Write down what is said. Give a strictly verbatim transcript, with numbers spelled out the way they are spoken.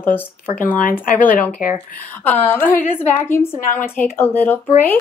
Those freaking lines. I really don't care. Um, I just vacuumed, so now I'm gonna take a little break.